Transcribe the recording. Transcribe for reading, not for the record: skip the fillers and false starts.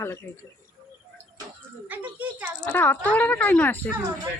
ভালো খেয়েছে। এটা অত বড় কাইনু আসছে এখানে।